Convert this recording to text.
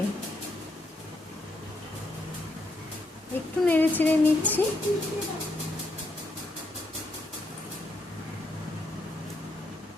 একটু নেড়ে চেড়ে নিচ্ছি।